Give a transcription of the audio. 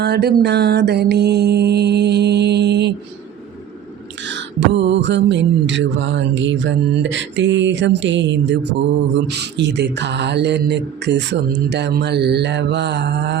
ஆடும் நாதனே. போகம் என்று வாங்கி வந்த தேகம் தேய்ந்து போகும், இது காலனுக்கு சொந்தமல்லவா.